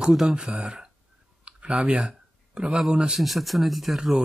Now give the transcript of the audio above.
Rue d'Enfer. Flavia provava una sensazione di terrore.